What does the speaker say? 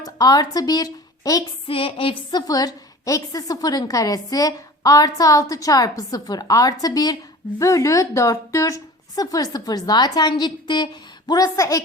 Artı 1 eksi f0 eksi 0'ın karesi artı 6 çarpı 0 artı 1 bölü 4'tür. 0 0 zaten gitti. Burası.